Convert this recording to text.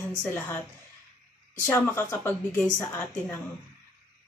Sa lahat, siya makakapagbigay sa atin ng